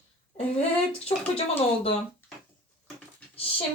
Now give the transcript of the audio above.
Evet, çok kocaman oldu. Şimdi